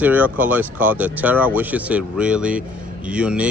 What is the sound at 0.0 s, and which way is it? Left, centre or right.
Speech, centre.